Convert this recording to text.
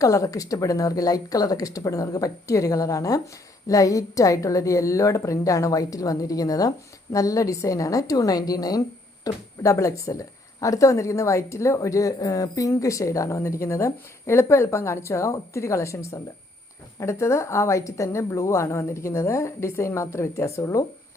കളറൊക്കെ ഇഷ്ടപ്പെടുന്നവർക്ക്, ലൈറ്റ് കളറൊക്കെ ഇഷ്ടപ്പെടുന്നവർക്ക് പറ്റിയൊരു കളറാണ്. ലൈറ്റായിട്ടുള്ളൊരു യെല്ലോയുടെ പ്രിന്റാണ് വൈറ്റിൽ വന്നിരിക്കുന്നത്. നല്ല ഡിസൈനാണ്. 299, XXL. അടുത്ത് വന്നിരിക്കുന്നത് വൈറ്റിൽ ഒരു പിങ്ക് ഷെയ്ഡാണ് വന്നിരിക്കുന്നത്. എളുപ്പം എളുപ്പം കാണിച്ചു പോകാം, ഒത്തിരി കളക്ഷൻസ് ഉണ്ട്. അടുത്തത് ആ വൈറ്റിൽ തന്നെ ബ്ലൂ ആണ് വന്നിരിക്കുന്നത്. ഡിസൈൻ മാത്രമേ വ്യത്യാസമുള്ളൂ.